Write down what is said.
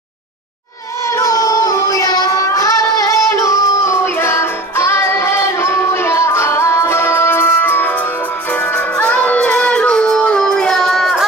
Alleluja, alleluja, alleluja, amen. Alleluja.